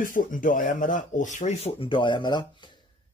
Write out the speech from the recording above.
Foot in diameter or 3 foot in diameter.